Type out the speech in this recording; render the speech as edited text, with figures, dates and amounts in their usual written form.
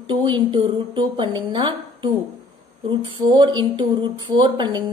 2 into root 2 பண்ணீங்கன்னா 2, root 4 into root 4 பண்ணீங்கன்னா.